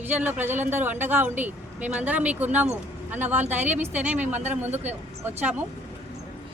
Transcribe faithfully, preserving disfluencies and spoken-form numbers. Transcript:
డివిజన్లో ప్రజలందరూ అండగా ఉండి మేమందరం మీకున్నాము అన్న వాళ్ళు ధైర్యం ఇస్తేనే మేమందరం ముందుకు వచ్చాము.